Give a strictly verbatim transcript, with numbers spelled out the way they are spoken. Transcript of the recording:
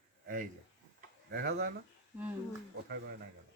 এই যে দেখা যায় না, কথা কয় না কেন?